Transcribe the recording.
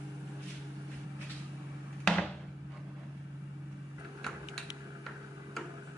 (no speech)